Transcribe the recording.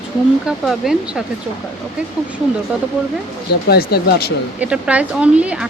ঝুমকা পাবেন, সাথে চোকার। ওকে, খুব সুন্দর। কত পড়বে? এটা প্রাইস থাকবে 800 টাকা। এটা প্রাইস অনলি।